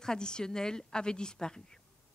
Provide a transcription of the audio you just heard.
Traditionnel avait disparu.